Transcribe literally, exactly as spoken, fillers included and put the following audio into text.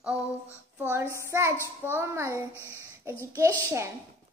of, for such formal education.